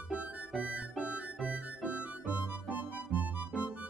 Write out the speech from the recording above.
(no speech)